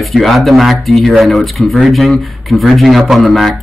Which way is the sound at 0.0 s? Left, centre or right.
Centre.